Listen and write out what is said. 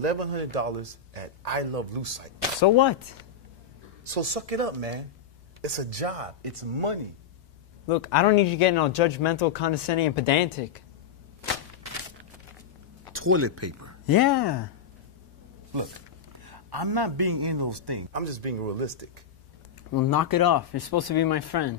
$1,100 at I Love Lucite. So what? So suck it up, man. It's a job. It's money. Look, I don't need you getting all judgmental, condescending, and pedantic. Toilet paper. Yeah. Look, I'm not being in those things. I'm just being realistic. Well, knock it off. You're supposed to be my friend.